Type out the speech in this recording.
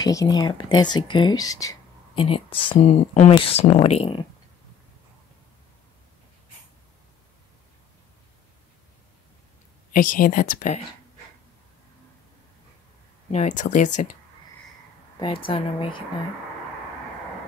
If you can hear it, but there's a ghost and it's almost snorting. Okay, that's a bird. No, it's a lizard. Birds aren't awake at night.